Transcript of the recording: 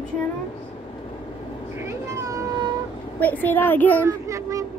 Channel. Wait, say that again.